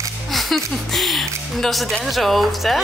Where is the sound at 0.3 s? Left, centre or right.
Centre.